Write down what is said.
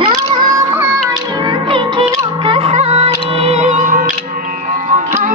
ఇంటికి ఒకసారి.